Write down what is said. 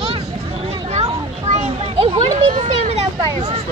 It wouldn't be the same without fireworks.